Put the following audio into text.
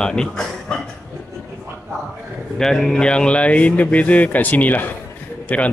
Ni. Dan yang lain dia beza kat sini lah. Terang.